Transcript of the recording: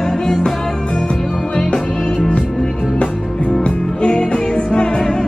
He's got you and me, cutie, in his hands.